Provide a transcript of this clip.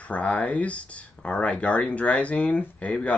Prized. All right, Guardians Rising. Hey, we got